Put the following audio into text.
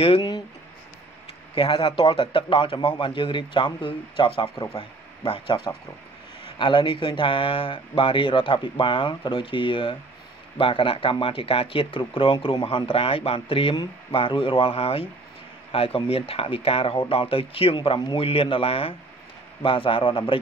យើងគេហៅថាទាល់តែទឹកដល់ច្រមុះបានយើងរៀបចំគឺចប់សពគ្រប់ហើយបាទចប់សពគ្រប់ឥឡូវនេះឃើញថាបាទរាជរដ្ឋាភិបាលក៏ដូចជាបាទគណៈកម្មាធិការជាតិគ្រប់គ្រងគ្រោះមហន្តរាយបានត្រៀមបាទរួចរាល់ហើយហើយក៏មានថវិការហូតដល់ទៅជាង6លានដុល្លារបាទសហរដ្ឋអាមេរិក។